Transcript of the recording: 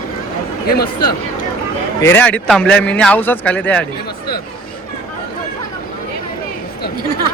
हे मस्त. फेऱ्या आडीत थांबल्या मी, आऊसच खाली त्या आडी. हे मस्त.